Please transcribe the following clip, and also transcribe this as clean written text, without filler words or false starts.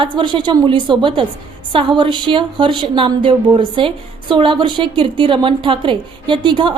5 वर्षाच्या मुलीसोबतच 6 वर्षीय हर्ष नामदेव बोरसे, 16 वर्षीय कीर्ती रमण ठाकरे या तिघा.